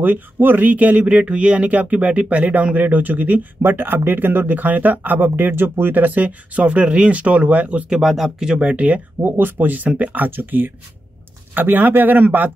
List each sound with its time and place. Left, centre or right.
0.0 s speech: right
7.9 s speech: centre
8.5 s speech: right
9.2 s speech: right